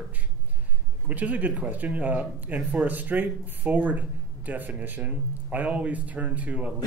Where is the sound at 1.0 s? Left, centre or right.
Right.